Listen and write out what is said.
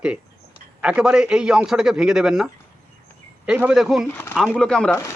একেবারে এই অংশটাকে ভেঙে দেবেন না। এইভাবে দেখুন আমগুলোকে আমরা।